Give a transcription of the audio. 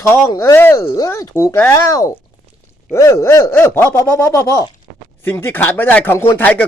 ทอง เออเออถูกแล้ว เออเออเออพอพอพอพอพอพอ สิ่งที่ขาดไม่ได้ของคนไทยก็